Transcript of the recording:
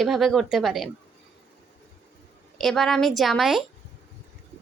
এভাবে করতে পারেন। এবার আমি জামায়।